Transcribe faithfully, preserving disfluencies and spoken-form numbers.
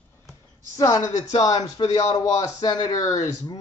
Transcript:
Sign of the times for the Ottawa Senators,